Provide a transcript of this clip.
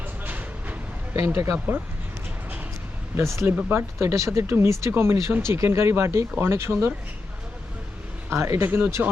প্যান্টের কাপড়, এটা স্লিপের পার্ট। তো এটার সাথে একটু মিষ্টি combination, chicken curry batik, অনেক সুন্দর। আর এটা কিন্তু হচ্ছে।